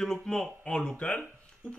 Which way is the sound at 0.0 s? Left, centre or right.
Centre.